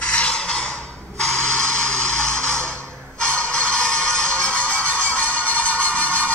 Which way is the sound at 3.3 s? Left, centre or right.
Centre.